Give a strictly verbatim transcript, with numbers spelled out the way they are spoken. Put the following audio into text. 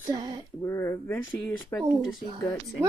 That. We're eventually expecting to see Guts and.